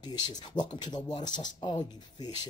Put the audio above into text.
Dishes. Welcome to the water sauce, all you fishes.